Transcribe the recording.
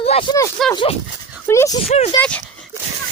Бачила, що там щось у лісі шурдять.